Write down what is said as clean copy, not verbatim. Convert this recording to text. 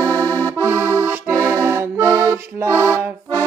Die Sterne schlafen.